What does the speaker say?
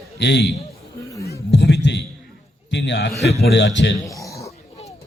এই ভূমিতে তিনি আঁকড়ে পড়ে আছেন।